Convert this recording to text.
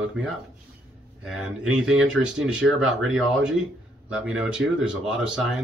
Look me up. And anything interesting to share about radiology, let me know too. There's a lot of science.